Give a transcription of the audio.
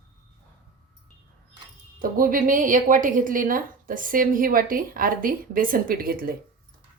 तर गोबी मी एक वाटी घेतली ना, तर सेम ही वाटी अर्धी बेसन पीठ घेतले.